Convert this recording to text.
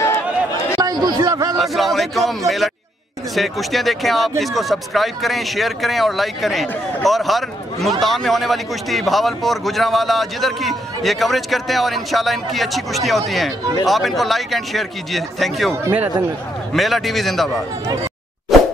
अस्सलाम वालेकुम, मेला से कुश्तियाँ देखें आप, इसको सब्सक्राइब करें, शेयर करें और लाइक करें। और हर मुल्तान में होने वाली कुश्ती, बहावलपुर, गुजरांवाला, जिधर की ये कवरेज करते हैं और इंशाल्लाह इनकी अच्छी कुश्तियाँ होती हैं। आप इनको like and share कीजिए। Thank you. मेला TV जिंदाबाद।